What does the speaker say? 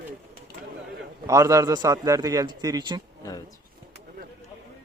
Arda arda saatlerde geldikleri için. Evet.